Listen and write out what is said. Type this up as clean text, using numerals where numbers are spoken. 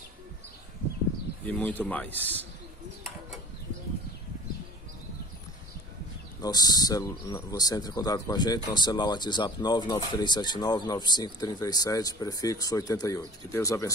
E muito mais. Você entra em contato com a gente, nosso celular WhatsApp 99379-9537, prefixo 88. Que Deus abençoe.